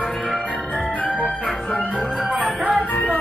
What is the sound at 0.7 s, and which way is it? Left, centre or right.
Music, left.